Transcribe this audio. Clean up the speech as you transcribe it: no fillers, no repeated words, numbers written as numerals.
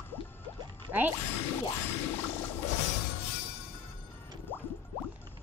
Right? Yeah.